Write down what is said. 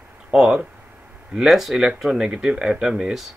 Or less electronegative atom is